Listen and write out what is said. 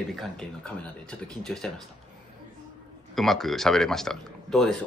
レビ関係のカメラでちょっと緊張しちゃいました。うまく喋れました？どうでしょ。